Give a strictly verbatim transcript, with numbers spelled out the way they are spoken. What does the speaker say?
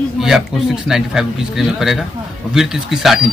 ये आपको six ninety five rupees के में पड़ेगा और विड्थ इसकी साठ इंच।